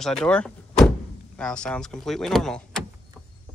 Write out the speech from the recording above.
Side door now sounds completely normal.